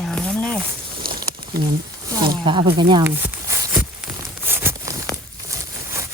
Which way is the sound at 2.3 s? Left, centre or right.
Centre.